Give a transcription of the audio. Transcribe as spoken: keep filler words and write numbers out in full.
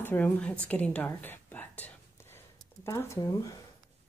Bathroom, it's getting dark, but the bathroom.